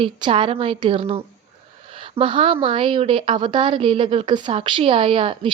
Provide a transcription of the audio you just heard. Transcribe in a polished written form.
ചാരമായി തീർന്നു. മഹാമായയുടെ അവതാരലീലകൾക്ക് സാക്ഷിയായ.